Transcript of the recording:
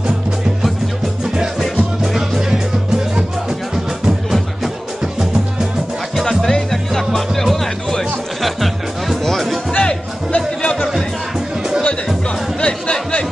Aqui dá 3, aqui dá 4. Errou nas duas. Não pode. 3! Tanto que vier, eu quero 3. 2 aí, pronto. 3, 3, 3.